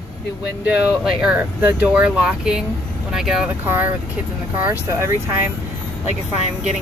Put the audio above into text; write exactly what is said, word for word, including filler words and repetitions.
the window, like, or the door locking when I get out of the car with the kids in the car. So every time, like if I'm getting